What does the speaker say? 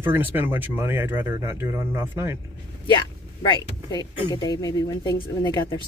If we're going to spend a bunch of money, I'd rather not do it on an off night. Yeah, right. Pick a day maybe when they got their